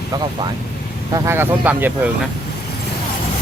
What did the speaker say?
แล้วก็ฝายคล้ายๆกับส้มตำยายเพิงนะ